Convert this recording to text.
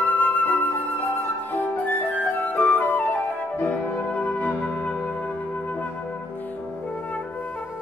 (no speech)